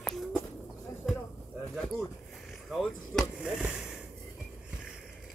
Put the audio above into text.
Ja gut, Frau zu Sturz nett.